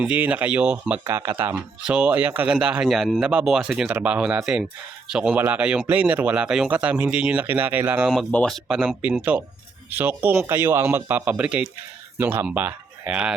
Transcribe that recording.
Hindi na kayo magkakatam. So, ayan kagandahan yan, nababawasan yung trabaho natin. So, kung wala kayong planer, wala kayong katam, hindi nyo na kinakailangang magbawas pa ng pinto. So, kung kayo ang magpapabricate ng hamba. Ayan.